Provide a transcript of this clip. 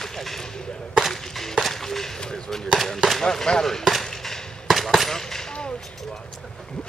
Is when you're done. That battery. Lock up? Oh.